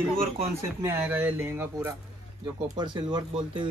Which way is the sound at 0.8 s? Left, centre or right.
Centre.